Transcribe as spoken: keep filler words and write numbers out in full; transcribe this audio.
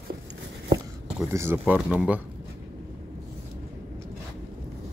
Because this is a part number.